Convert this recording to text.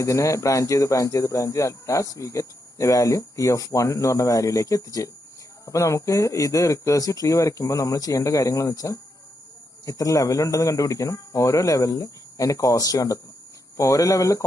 ഇതിനെ ബ്രാഞ്ച് ചെയ്ത് ബ്രാഞ്ച് ചെയ്ത് ബ്രാഞ്ച് ചെയ്ത് at last we get value T of 1 എന്ന് പറഞ്ഞ വാല്യൂയിലേക്ക് എത്തിച്ചേരും. അപ്പോൾ നമുക്ക് ഇത് റിക്കേഴ്സീവ് ട്രീ വരയ്ക്കുമ്പോൾ നമ്മൾ ചെയ്യേണ്ട കാര്യങ്ങളെന്ന് വെച്ചാൽ എത്ര ലെവലുണ്ടെന്ന് കണ്ടുപിടിക്കണം, ഓരോ ലെവലിൽ അതിന്റെ കോസ്റ്റ് കണ്ടെത്തണം. അപ്പോൾ ഓരോ ലെവലിൽ